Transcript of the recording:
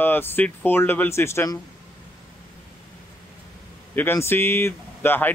Seat foldable system. You can see the high.